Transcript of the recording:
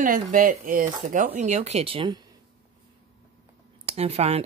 Next bet is to go in your kitchen and find